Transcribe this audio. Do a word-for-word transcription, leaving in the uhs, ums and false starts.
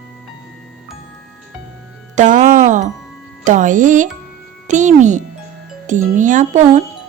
ত, তয়ে তিমি, তিমি আপন।